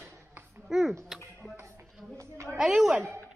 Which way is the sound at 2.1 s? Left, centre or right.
Right.